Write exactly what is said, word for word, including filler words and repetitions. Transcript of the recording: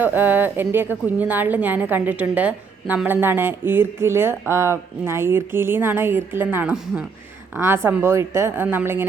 എന്റെയൊക്കെ കുഞ്ഞുനാളിൽ ഞാൻ കണ്ടിട്ടുണ്ട്, നമ്മളെന്താണ് ഈർക്കിൽ, ഈർക്കിലിന്നാണോ ഈർക്കിലെന്നാണോ ആ സംഭവം ഇട്ട് നമ്മളിങ്ങനെ.